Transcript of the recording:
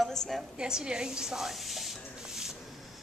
This now? Yes, you do. You can just swallow it.